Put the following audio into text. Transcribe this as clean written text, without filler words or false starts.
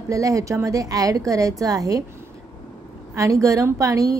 आपल्याला ह्याच्यामध्ये ॲड करायचं आहे आणि गरम पाणी.